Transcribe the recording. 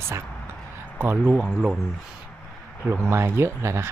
สัก ก็ร่วงหล่น ลงมาเยอะแล้วนะ